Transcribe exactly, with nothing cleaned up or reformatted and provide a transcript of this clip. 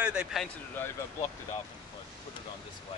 They painted it over, blocked it up and put it on display.